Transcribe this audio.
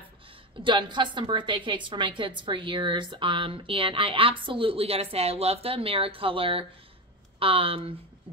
Done custom birthday cakes for my kids for years. And I absolutely got to say, I love the Americolor.